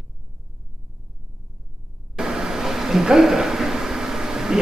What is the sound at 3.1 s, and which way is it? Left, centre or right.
Speech, centre.